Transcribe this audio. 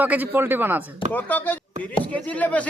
KG poultry বানাচ্ছে? কত KG? 30 KG বেশি।